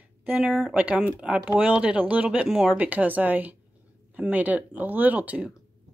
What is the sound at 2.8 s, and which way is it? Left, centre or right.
Speech, right.